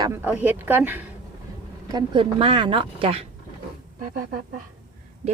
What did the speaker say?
กำเอาเห็ดก่อน กันเพิ่นมาเนาะจ้ะ ไปไปไปไป